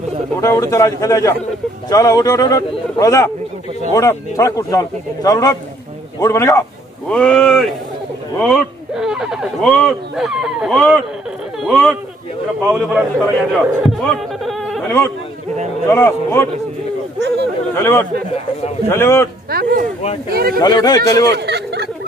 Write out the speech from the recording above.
उठ उठ, चल आज खेल्दै आइज। चल उठ उठ उठ, प्रजा उठ, सडक उठ, चल चल उठ उठ भनेको। ओइ उठ उठ उठ उठ, तेरो बाउले बोलाउँछ तँलाई यहाँनिर। उठ जल्दी उठ, चल उठ जल्दी उठ जल्दी उठ जल्दी उठ है जल्दी उठ।